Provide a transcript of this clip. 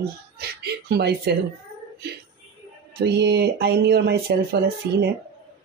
My self. तो ये आई मी और my self वाला सीन है।